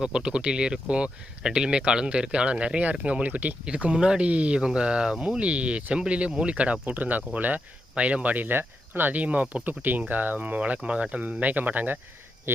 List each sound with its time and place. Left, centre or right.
0.0 s speech: centre; by 11.9 s right
12.5 s speech: right